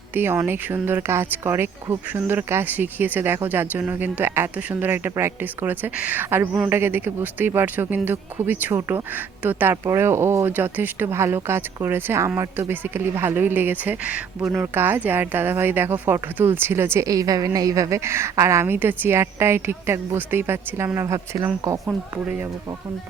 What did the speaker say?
অনেক সুন্দর কাজ করে, খুব সুন্দর কাজ শিখিয়েছে দেখো, যার জন্য কিন্তু এত সুন্দর একটা প্র্যাকটিস করেছে। আর বুনোটাকে দেখে বুঝতেই পারছো কিন্তু খুবই ছোট, তো তারপরে ও যথেষ্ট ভালো কাজ করেছে। আমার তো বেসিক্যালি ভালোই লেগেছে বুনোর কাজ। আর দাদাভাই দেখো ফটো তুলছিল যে এইভাবে না এইভাবে, আর আমি তো চেয়ারটাই ঠিকঠাক বসতেই পারছিলাম না, ভাবছিলাম কখন পড়ে যাব কখন।